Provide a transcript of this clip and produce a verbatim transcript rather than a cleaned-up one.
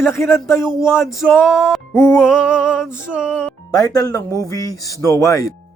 La kinanta yung One Song! One Song! Title ng movie, Snow White.